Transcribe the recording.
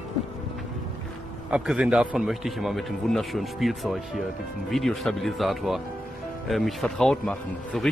Abgesehen davon möchte ich immer mit dem wunderschönen Spielzeug hier, diesem Videostabilisator, mich vertraut machen. So